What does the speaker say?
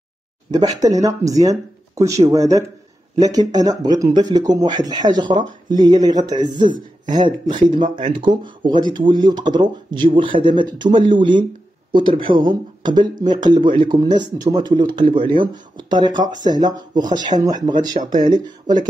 دابا حتى لهنا مزيان كلشي هو هذاك، لكن أنا بغيت نضيف لكم واحد الحاجة أخرى اللي هي اللي غتعزز هاد الخدمة عندكم، وغادي توليو تقدروا تجيبوا الخدمات نتوما الأولين وتربحوهم قبل ما يقلبوا عليكم الناس، نتوما توليو تقلبوا عليهم. والطريقة سهلة، واخا شحال من واحد ما غاديش يعطيها لك، ولكن.